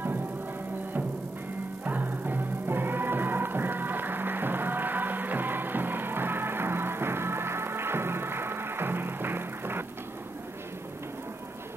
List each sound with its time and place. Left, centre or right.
1.9 s music: right